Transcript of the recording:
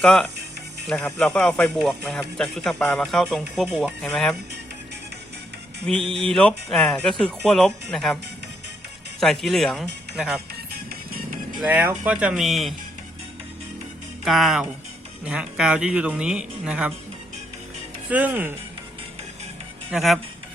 ก็ นะครับ เราก็เอาไฟบวกนะครับ จากชุด capa มาเข้าตรงขั้วบวกเห็นไหมครับ VEE ลบก็คือขั้วลบนะครับ ใส่สีเหลืองนะครับ แล้วก็จะมี กาวนะฮะกาวจะอยู่ตรงนี้นะครับ ซึ่ง นะครับ